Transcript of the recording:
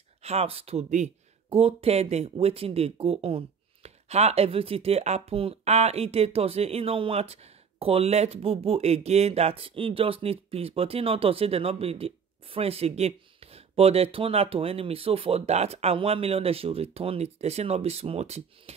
house today, go tell them wetin dey go on, how everything take happen, how he take talk say he no want collect Bubu again, that he just need peace, but he not talk say they not be the friends again, but they turn out to enemy. So for that, and 1 million they should return it. They say not be small thing.